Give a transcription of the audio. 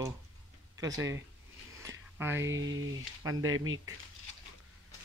Kasi ay pandemic.